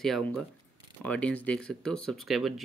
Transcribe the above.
आऊँगा, ऑडियंस देख सकते हो, सब्सक्राइबर।